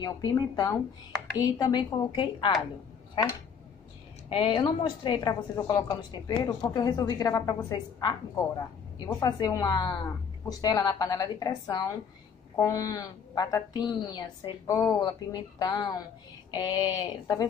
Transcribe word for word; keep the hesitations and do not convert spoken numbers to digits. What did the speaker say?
O pimentão e também coloquei alho, certo? É, eu não mostrei pra vocês eu colocando os temperos, porque eu resolvi gravar pra vocês agora. Eu vou fazer uma costela na panela de pressão com batatinha, cebola, pimentão, é, também.